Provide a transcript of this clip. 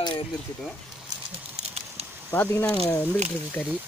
இருந்திருக்கட்டும். பார்த்தீங்கன்னா அங்கே வந்துக்கிட்டு இருக்கு கறி.